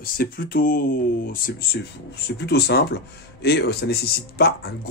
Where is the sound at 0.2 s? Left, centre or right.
Left.